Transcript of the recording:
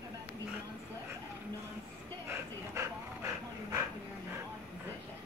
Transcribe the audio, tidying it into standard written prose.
Mat can be non-slip and non-stick, so you don't fall or pull your mat when you're in an odd position.